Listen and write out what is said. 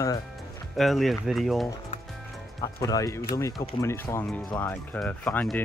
Earlier video I put out, it was only a couple minutes long. It was like finding